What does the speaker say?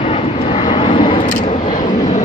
(no speech)